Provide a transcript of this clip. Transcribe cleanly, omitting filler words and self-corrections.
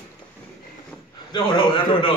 No, no, everyone, no.